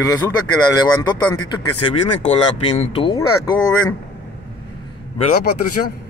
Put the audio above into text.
Y resulta que la levantó tantito y que se viene con la pintura, ¿cómo ven? ¿Verdad, Patricio?